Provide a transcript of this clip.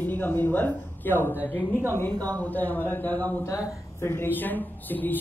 Kidney का main work क्या होता है? किडनी का मेन काम होता है हमारा, क्या काम होता है? Filtration, secretion.